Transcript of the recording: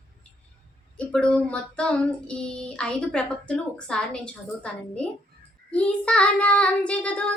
ఇప్పుడు మొత్తం ఈ 5 ప్రపత్తులు ఒకసారి నేను చదువుతానండి. ఈశానాం జగదో.